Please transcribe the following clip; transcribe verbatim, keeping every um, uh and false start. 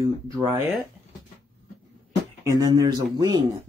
Dry it. And then there's a wing.